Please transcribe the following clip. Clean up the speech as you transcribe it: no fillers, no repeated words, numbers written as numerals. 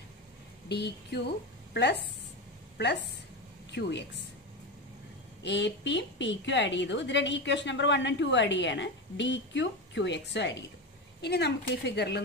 dq plus plus qx. AP PQ add ചെയ്തു. ഇതിൽ equation number 1ഉം 2 add ചെയ്യാണ്. DQ QX add ചെയ്തു. ഇനി നമുക്ക് ഈ ഫിഗറിൽ